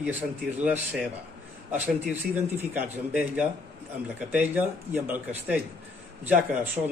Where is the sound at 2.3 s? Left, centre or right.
Centre.